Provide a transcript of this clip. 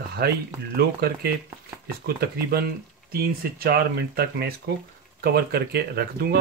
High low करके इसको तकरीबन 3 से 4 मिनट तक मैं इसको कवर करके रख दूंगा।